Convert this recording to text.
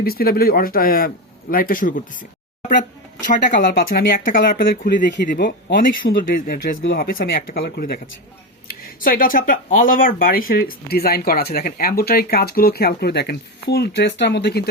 বিসমিল্লাহ বলে অর্ডারটা লাইভটা শুরু করতেছি। আপনারা 6টা কালার পাচ্ছেন, আমি একটা কালার আপনাদের খুলে দেখিয়ে দিব। অনেক সুন্দর ড্রেসগুলো হবে। আমি একটা কালার খুলে দেখাচ্ছি। সো এটা হচ্ছে আপনার অল ওভার বারিশের ডিজাইন করা আছে। দেখেন এমব্রয়ডারি কাজগুলো খেয়াল করে দেখেন, ফুল ড্রেসটার মধ্যে কিন্তু।